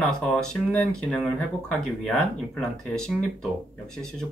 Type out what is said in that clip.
나서 씹는 기능을 회복하기 위한 임플란트의 식립도 역시 치주.